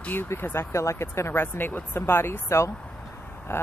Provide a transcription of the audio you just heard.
You because I feel like it's going to resonate with somebody. So.